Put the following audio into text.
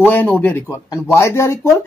OA and OB are equal. And why they are equal?